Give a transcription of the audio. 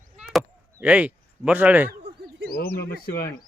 ఏయ్ బొరసాడే. ఓం నమ శివాయ.